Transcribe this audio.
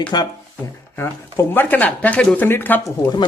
ครับเนี่ยฮะผมวัดขนาดแพ็คให้ดูสักนิดครับโอ้โหทำไม